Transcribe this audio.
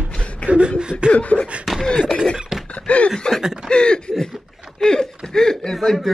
It's like